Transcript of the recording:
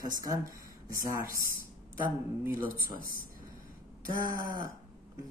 ღმერთისგან ზარს და მილოცვას. და.